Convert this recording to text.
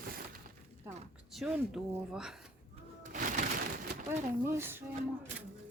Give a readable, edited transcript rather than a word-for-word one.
Так, чудово. Перемішуємо.